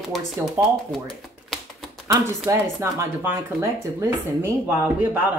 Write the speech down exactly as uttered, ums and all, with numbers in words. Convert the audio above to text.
For it, still fall for it. I'm just glad it's not my divine collective. Listen, meanwhile, we're about our